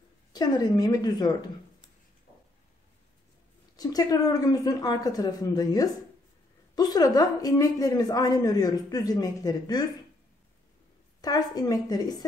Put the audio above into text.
Kenar ilmeğimi düz ördüm. Şimdi tekrar örgümüzün arka tarafındayız. Bu sırada ilmeklerimizi aynen örüyoruz. Düz ilmekleri düz, ters ilmekleri ise